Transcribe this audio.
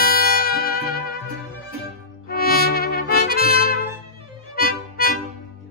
(no speech)